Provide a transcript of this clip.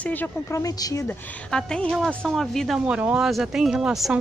Seja comprometida, até em relação à vida amorosa, até em relação